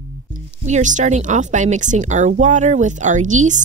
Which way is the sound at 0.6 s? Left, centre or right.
Right.